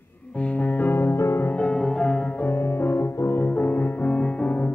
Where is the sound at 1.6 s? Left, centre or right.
Centre.